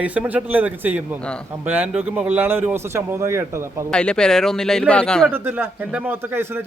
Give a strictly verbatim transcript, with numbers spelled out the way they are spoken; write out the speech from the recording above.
പൈസ മേടിച്ചിട്ടല്ലേ ഇതൊക്കെ ചെയ്യുന്നത്. അമ്പതിനായിരം രൂപയ്ക്ക് മുകളിലാണ് ഒരു ദിവസം ശമ്പളം എന്നാ കേട്ടത്. അപ്പൊ അത് അതിലെ പെരേര ഒന്നില്ല, അതിൽ ഇല്ല, എനിക്ക് ഭാഗമാണ്. പറ്റത്തില്ല. എന്റെ മുഖത്തൊക്കെ ഐസിനെ.